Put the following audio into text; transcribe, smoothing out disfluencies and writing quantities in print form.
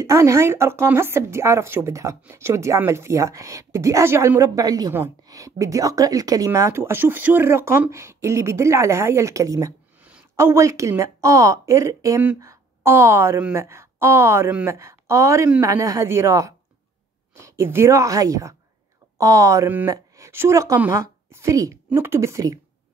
الآن هاي الأرقام هسه بدي أعرف شو بدها، شو بدي أعمل فيها. بدي أجي على المربع اللي هون، بدي أقرأ الكلمات وأشوف شو الرقم اللي بدل على هاي الكلمة. أول كلمة ARM، arm، arm، arm معناها ذراع، الذراع هيها arm. شو رقمها؟ 3، نكتب 3.